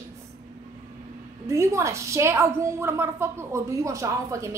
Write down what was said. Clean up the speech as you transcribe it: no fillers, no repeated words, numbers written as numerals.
Do you want to share a room with a motherfucker, or do you want your own fucking